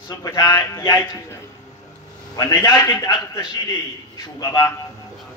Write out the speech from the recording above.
Sun fita yaƙi. Wannan yaƙin da aka fita shine shugaba.